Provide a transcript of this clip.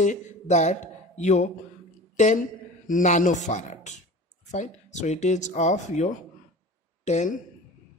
That yo 10 nanofarad, fine. So it is of your 10.